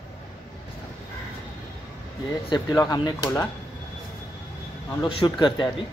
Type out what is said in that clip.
ये safety lock हमने खोला, हम लोग शूट करते हैं अभी।